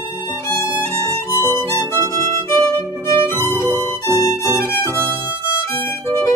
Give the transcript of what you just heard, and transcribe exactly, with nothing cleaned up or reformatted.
(no speech)